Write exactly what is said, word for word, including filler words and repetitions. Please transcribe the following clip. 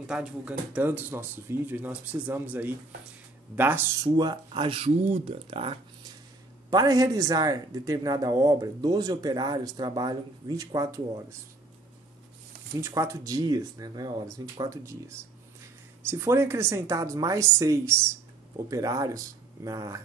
Está divulgando tanto os nossos vídeos, nós precisamos aí da sua ajuda, tá? Para realizar determinada obra, doze operários trabalham vinte e quatro horas. vinte e quatro dias, né? Não é horas, vinte e quatro dias. Se forem acrescentados mais seis operários na